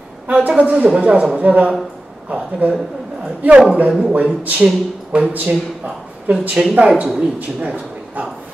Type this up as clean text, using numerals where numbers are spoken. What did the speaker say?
那这个字怎么叫什么？叫做啊，这个用人唯亲，唯亲啊，就是裙带主义，裙带主义啊。